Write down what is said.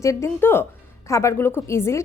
শীতের দিন তো খাবারগুলো খুব ইজিলি।